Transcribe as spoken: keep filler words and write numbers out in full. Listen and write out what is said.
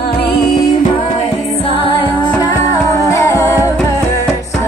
Be my sun shall never.